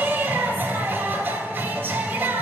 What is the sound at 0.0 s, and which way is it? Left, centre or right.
Music, right.